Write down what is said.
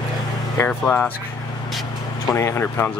Air flask, 2,800 pounds.